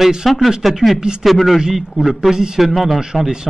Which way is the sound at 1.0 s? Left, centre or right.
Centre.